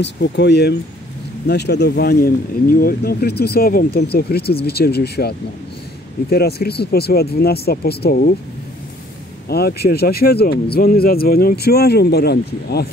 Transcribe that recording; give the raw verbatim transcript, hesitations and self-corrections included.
Spokojem, naśladowaniem, miłością, no Chrystusową, tą co Chrystus zwyciężył świat. No. I teraz Chrystus posyła dwunastu apostołów, a księża siedzą, dzwony zadzwonią, przyłażą baranki. A